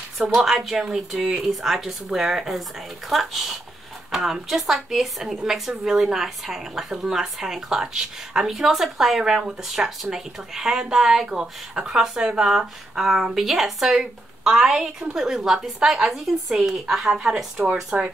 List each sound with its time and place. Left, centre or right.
0.2 s a woman's voice: centre
17.1 s speech: centre